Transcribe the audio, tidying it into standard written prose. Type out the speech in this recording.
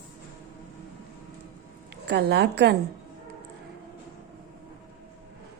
Kalakand.